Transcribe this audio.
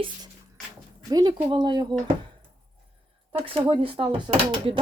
Вилікувала його. Так сьогодні сталося знову біда.